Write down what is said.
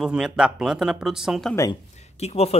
Desenvolvimento da planta na produção também. O que que eu vou fazer?